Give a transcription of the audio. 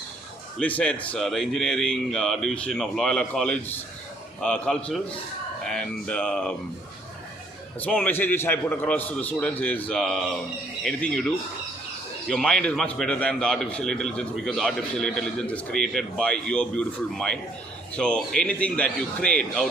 Lisette's, the engineering division of Loyola College culturals. And a small message which I put across to the students is anything you do, your mind is much better than the artificial intelligence, because the artificial intelligence is created by your beautiful mind. So anything that you create out